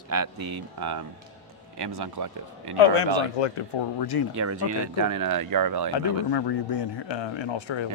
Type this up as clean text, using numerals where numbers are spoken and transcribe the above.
At the Amazon Collective in Yarra Valley. Amazon Collective for Regina. Yeah, Regina, okay, cool. Down in Yarra Valley. I do remember you being here in Australia.